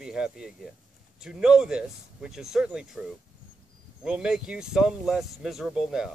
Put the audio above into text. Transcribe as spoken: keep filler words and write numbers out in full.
Be happy again. To know this, which is certainly true, will make you some less miserable now.